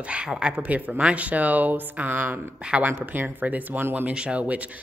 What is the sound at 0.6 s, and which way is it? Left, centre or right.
Speech, right.